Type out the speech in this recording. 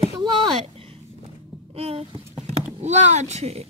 A lot. Lot.